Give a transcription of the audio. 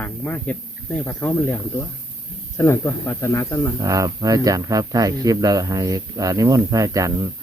างมาเฮ็ดในวัดเฮามันแล้วตัว สนั่นตัวปรารถนาสนั่น ครับพระอาจารย์ครับท้ายคลิปแล้วให้นิมนต์พระอาจารย์